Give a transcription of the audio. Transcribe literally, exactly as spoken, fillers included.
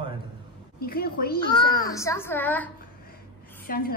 你可以回忆一下。哦，想起来了，想起来。